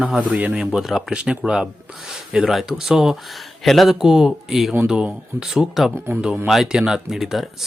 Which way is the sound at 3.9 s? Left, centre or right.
Centre.